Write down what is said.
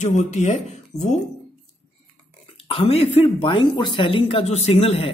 जो होती है वो हमें फिर बाइंग और सेलिंग का जो सिग्नल है।